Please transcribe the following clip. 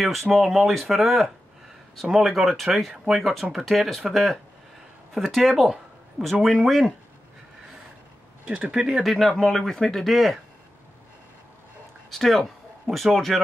Few small mollies for her. So Molly got a treat. We got some potatoes for the table. It was a win-win. Just a pity I didn't have Molly with me today. Still, we soldier.